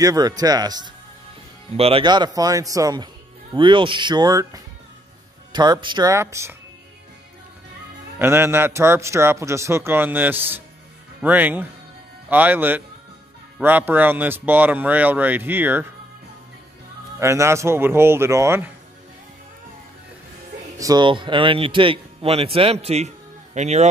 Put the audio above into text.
Give her a test, but I gotta find some real short tarp straps, and then that tarp strap will just hook on this ring eyelet, wrap around this bottom rail right here, and that's what would hold it on. So, and when it's empty and you're